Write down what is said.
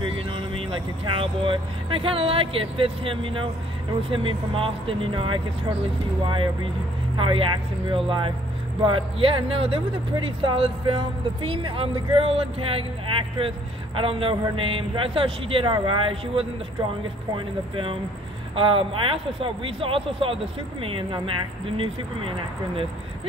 You know what I mean? Like a cowboy. And I kind of like it. It fits him, you know. And with him being from Austin, you know, I can totally see why it'll be how he acts in real life. But yeah, no, this was a pretty solid film. The female, the girl antagonist actress, I don't know her name. I thought she did all right. She wasn't the strongest point in the film. We also saw the Superman, the new Superman actor in this.